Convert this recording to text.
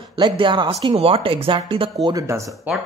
Like they are asking what exactly the code does.